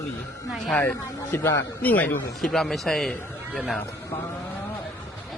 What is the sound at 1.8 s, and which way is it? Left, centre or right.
Speech, left.